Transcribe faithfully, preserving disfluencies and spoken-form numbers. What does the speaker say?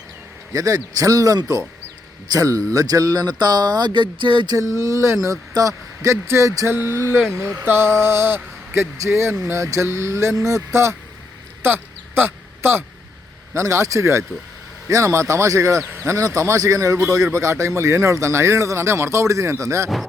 ಎದೆ ಜಲ್ಲಂತು, ಜಲ್ಲ ಜಲ್ಲನತಾ ಗೆಜ್ಜೆ ಜಲ್ಲೆನುತ್ತಾ, ಗೆಜ್ಜೆ ಜಲ್ಲೆನುತ್ತಾ, ಗೆಜ್ಜೆಯನ್ನು ಜಲ್ಲೆನ್ನುತ್ತಾ ತ ತ ತ. ನನಗೆ ಆಶ್ಚರ್ಯ ಆಯಿತು. ಏನಮ್ಮ ತಮಾಷೆಗಳ, ನಾನೇನೋ ತಮಾಷೆಗೇನೋ ಹೇಳ್ಬಿಟ್ಟು ಹೋಗಿರ್ಬೇಕು ಆ ಟೈಮಲ್ಲಿ. ಏನು ಹೇಳ್ತಾನೆ, ನಾನು ಏನು ಹೇಳ್ತಾನೆ, ನಾನೇ ಮರ್ತೋಗ್ಬಿಟ್ಟಿದ್ದೀನಿ ಅಂತಂದೆ.